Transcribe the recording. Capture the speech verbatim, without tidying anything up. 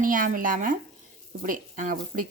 தனியாகவும் இல்லாமல் இப்படி நாங்கள் இப்படி.